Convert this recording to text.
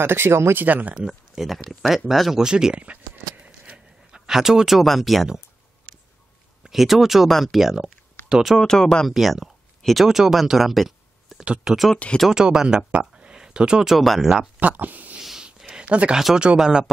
私が思いついたの中で、バージョン5種類あります。ハ長調版ピアノ、ヘ長調版ピアノ、ト長調版ピアノ、ヘ長調版トランペット、ヘ長調版ラッパ、ト長調版ラッパ。なぜかハ長調版ラッパ。